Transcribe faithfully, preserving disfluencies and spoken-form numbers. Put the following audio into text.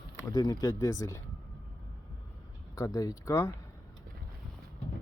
один і п'ять дизель К дев'ять К.